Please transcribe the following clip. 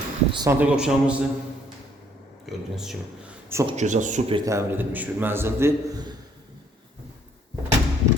Sanitar qovşağımızdır. Gördüyünüz kimi çox gözəl, super təmir edilmiş bir mənzildir.